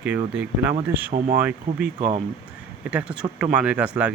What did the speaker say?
কেউ দেখবেন। আমাদের সময় খুবই কম। এটা একটা ছোট্ট মানের গাছ লাগে।